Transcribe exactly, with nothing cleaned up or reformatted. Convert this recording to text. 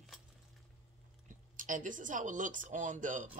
And this is how it looks on the